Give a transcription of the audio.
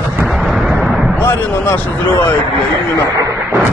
Марьино наши взрывают, бля, именно.